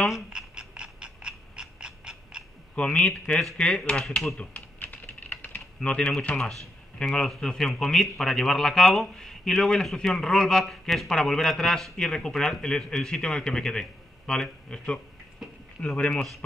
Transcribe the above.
Commit, que es que la ejecuto. No tiene mucho más. Tengo la instrucción commit para llevarla a cabo y luego hay la instrucción rollback, que es para volver atrás y recuperar el sitio en el que me quedé. ¿Vale? Esto lo veremos.